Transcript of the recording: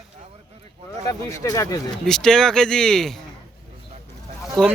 20 টাকা কেজি। 20 টাকা কেজি। কম।